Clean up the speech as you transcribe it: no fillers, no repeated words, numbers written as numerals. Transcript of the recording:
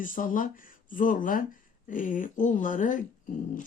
İnsanlar zorla onları.